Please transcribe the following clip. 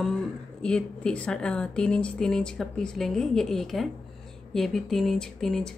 ये 3 inch 3 inch का piece लेंगे। ये एक है, ये भी 3 इंच 3 इंच।